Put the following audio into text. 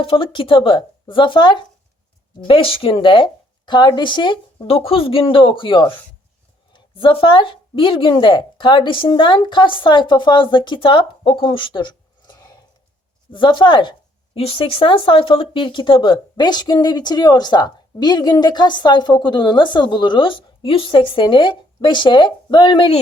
Sayfalık kitabı Zafer 5 günde, kardeşi 9 günde okuyor. Zafer bir günde kardeşinden kaç sayfa fazla kitap okumuştur? Zafer 180 sayfalık bir kitabı 5 günde bitiriyorsa bir günde kaç sayfa okuduğunu nasıl buluruz? 180'i 5'e bölmeliyiz.